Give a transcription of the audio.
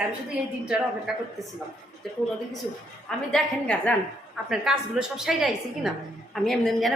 আমি শুধু এই দিনটার অপেক্ষা করতেছিলাম যে কোনোদিন কিছু আমি দেখেন গা যান আপনার কাজগুলো সব সাইডে আইছি কিনা। আমি এমনি এমনি।